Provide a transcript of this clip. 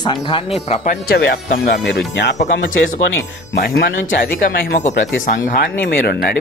సంఘాన్ని ప్రపంచవ్యాప్తంగా మీరు జ్ఞాపకము చేసుకొని మహిమ నుంచి అధిక మహిమకు ప్రతి సంఘాన్ని మీరు.